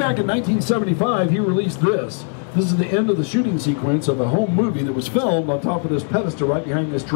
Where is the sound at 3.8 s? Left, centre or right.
Left.